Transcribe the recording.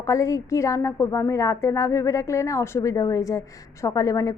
সকালে কী রান্না করবো আমি রাতে না ভেবে রাখলে না অসুবিধা হয়ে যায়। সকালে মানে।